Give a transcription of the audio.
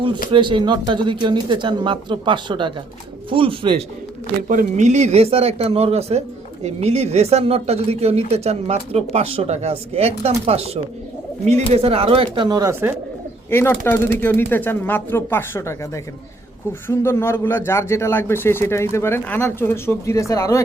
Full fresh এই নটটা যদি কেউ নিতে চান মাত্র 500 টাকা, ফুল ফ্রেশ। এরপরে মিলি রেসার একটা নর আছে, এই মিলি রেসার নটটা যদি কেউ নিতে চান মাত্র 500 টাকা আজকে, একদম 500। মিলি রেসার আরও একটা নর আছে, এই নটটাও যদি কেউ নিতে চান মাত্র 500 টাকা। দেখেন খুব সুন্দর নরগুলা, যার যেটা লাগবে সে সেটা নিতে পারেন। আনার চোখের সবজি রেসার আরও।